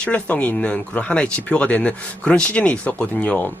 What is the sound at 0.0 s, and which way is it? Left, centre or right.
Speech, left.